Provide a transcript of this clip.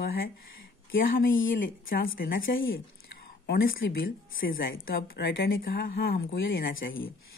है, क्या हमें ये चांस लेना चाहिए? Honestly Bill, says I. तो अब राइटर ने कहा हाँ, हमको ये लेना चाहिए।